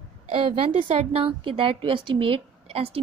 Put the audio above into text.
When they said ना कि that to estimate.